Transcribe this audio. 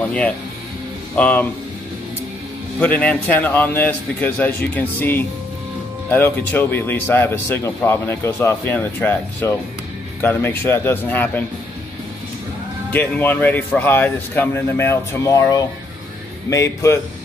Yet. Put an antenna on this because, as you can see, at Okeechobee at least, I have a signal problem that goes off the end of the track. So got to make sure that doesn't happen. Getting one ready for high that's coming in the mail tomorrow. May put